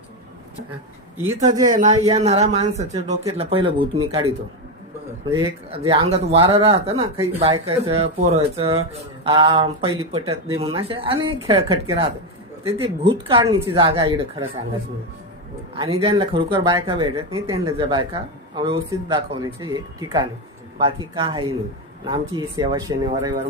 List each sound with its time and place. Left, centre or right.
1.2 s speech: centre
1.6 s speech: right
5.3 s speech: centre
15.7 s speech: right